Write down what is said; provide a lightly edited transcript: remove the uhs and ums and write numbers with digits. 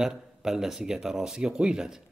Pallasiga, tarozisiga qo'yiladi.